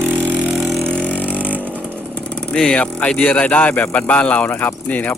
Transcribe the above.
นี่ครับไอเดียรายได้แบบบ้านๆเรานะครับ นี่นะครับ